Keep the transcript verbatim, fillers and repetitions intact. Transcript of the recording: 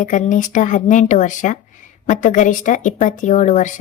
ಕನಿಷ್ಠ ಹದಿನೆಂಟು ವರ್ಷ ಮತ್ತು ಗರಿಷ್ಠ ಇಪ್ಪತ್ತೇಳು ವರ್ಷ.